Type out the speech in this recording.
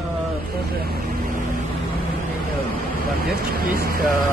Тоже барберчик есть.